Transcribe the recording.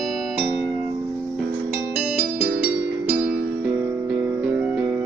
(no speech)